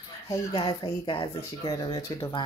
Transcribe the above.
Hey you guys, it's your girl, The Real True Divine.